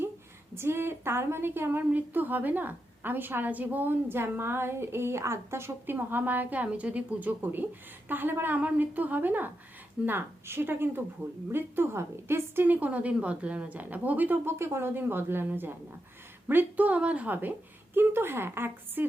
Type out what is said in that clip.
যে তার মানে কি আমার মৃত্যু হবে না? আমি সারা জীবন মা এই আদ্যাশক্তি মহামায়াকে আমি যদি পুজো করি তাহলে পরে আমার মৃত্যু হবে না? না, সেটা কিন্তু ভুল। মৃত্যু হবে। ডেস্টিনি কোনোদিন বদলানো যায় না, ভবিতব্যকে কোনোদিন বদলানো যায় না। মৃত্যু আমার হবে, কিন্তু হ্যাঁ,